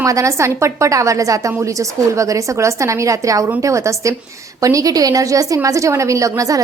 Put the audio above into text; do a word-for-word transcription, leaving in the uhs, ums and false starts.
समाधान असतं आणि पटपट आवरलं जातं. मुलीचं स्कूल वगैरे सगळं असतं ना, मी रात्री आवरून ठेवत असते, पण निगेटिव्ह एनर्जी असते. आणि माझं जेव्हा नवीन लग्न झालं.